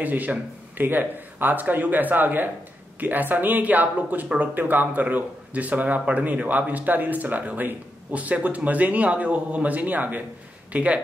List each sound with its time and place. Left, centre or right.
0.0 s speech: right